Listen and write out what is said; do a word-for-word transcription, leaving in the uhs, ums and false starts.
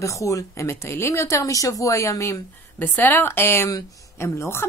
בחו"ל, הם מטיילים יותר משבוע ימים, בסדר? הם, הם לא.